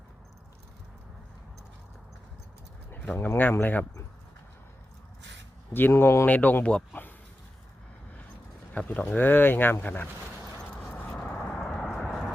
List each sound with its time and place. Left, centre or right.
2.9 s speech: left
5.9 s speech: left
6.2 s speech: centre
8.7 s speech: centre
11.1 s vehicle: centre
11.9 s horse: centre